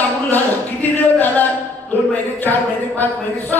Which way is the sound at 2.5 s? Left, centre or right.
Left.